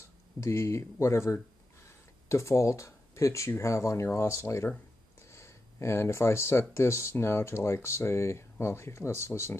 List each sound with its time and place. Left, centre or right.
0.4 s speech: left